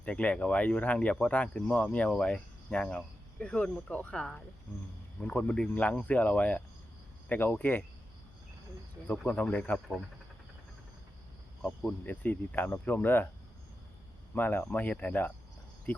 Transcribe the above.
แรกๆก็ไหวอยู่ทางเดียวพอทางขึ้นหม้อเมียบ่ไหวย่างเอา คนมาเกาะขา เหมือนคนมาดึงลังเสื้อเราไว้อะแต่ก็โอเค ประสบความสำเร็จครับผม ขอบคุณ FC ที่ตามรับชมเด้อมาแล้วมาเฮ็ดให้แล้วที่